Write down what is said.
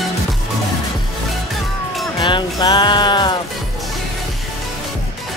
Mantap.